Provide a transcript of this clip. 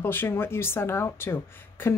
Accomplishing what you set out to.